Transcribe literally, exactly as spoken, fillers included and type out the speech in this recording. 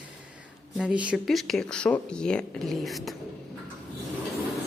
Навіщо пішки, якщо є ліфт?